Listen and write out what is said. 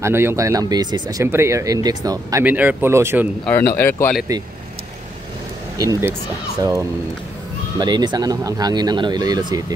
Ano yung kanilang basis? Siyempre air index, no? I mean air pollution or no, air quality index. So malinis ang hangin ng Iloilo City.